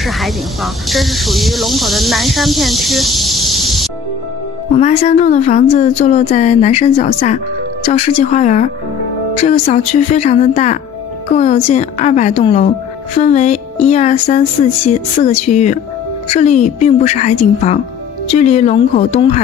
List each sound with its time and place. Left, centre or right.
0.0 s speech: centre
4.7 s a woman's voice: left